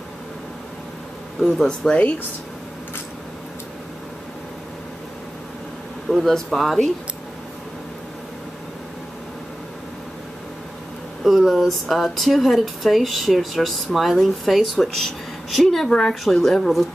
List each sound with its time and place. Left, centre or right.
1.6 s speech: centre
6.0 s speech: centre
11.2 s speech: centre